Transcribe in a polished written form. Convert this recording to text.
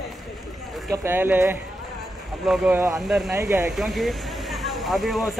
उसके पहले हम लोग अंदर नहीं गए क्योंकि अभी वो।